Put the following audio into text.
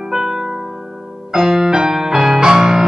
(no speech)